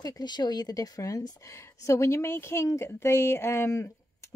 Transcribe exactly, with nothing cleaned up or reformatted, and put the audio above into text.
quickly show you the difference. So when you're making the um,